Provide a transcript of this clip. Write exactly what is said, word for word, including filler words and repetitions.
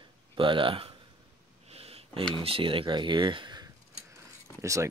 But, uh, you can see, like, right here, it's like